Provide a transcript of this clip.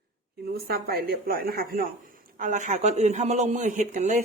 ที่หนูสับไว้เรียบร้อยนะคะพี่น้องเอาละค่ะก่อนอื่นเรามาลงมือเฮ็ดกันเลย